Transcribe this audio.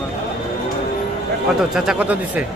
কত চাচা, কত দিছে?